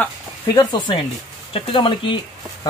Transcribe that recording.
Figures వస్తాయండి చక్కగా మనకి.